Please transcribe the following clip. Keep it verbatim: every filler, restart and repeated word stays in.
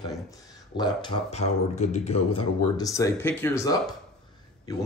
Laptop powered, good to go without a word to say. Pick yours up. You will.